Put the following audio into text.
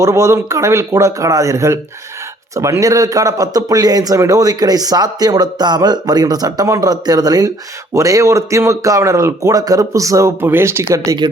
ஒருபோதும் கனவில் கூட காணாதீர்கள். வன்னியர்களுக்கான 10.5% இடஒதுக்கீடை சாத்தியப்படுத்தாமல் வருகின்ற சட்டமன்ற தேர்தலில் ஒரே ஒரு திமுகவினர்கள் கூட கருப்பு சிவப்பு வேஷ்டி கட்டிக்கிட்டு.